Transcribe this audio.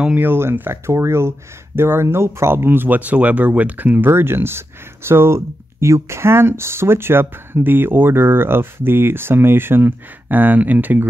And factorial, there are no problems whatsoever with convergence. So you can switch up the order of the summation and integration.